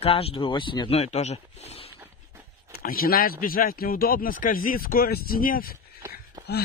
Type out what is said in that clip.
Каждую осень одно и то же. Начинаешь бежать, неудобно, скользит, скорости нет.